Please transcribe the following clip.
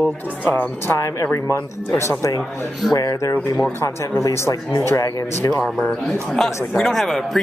Time every month or something where there will be more content released, like new dragons, new armor, things like that? We don't have a